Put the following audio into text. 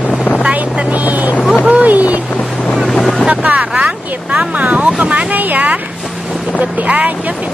Titanic. Uhuy. Sekarang kita mau kemana ya? Ikuti aja.